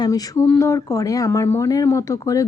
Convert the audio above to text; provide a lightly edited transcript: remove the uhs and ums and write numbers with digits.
আমি সুন্দর করে আমার মনের মতো করে।